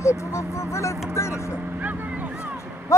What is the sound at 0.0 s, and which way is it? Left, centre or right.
Speech, left.